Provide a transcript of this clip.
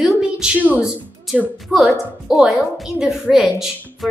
You may choose to put oil in the fridge.